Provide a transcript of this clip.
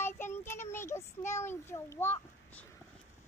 Guys, I'm gonna make a snow angel. Watch.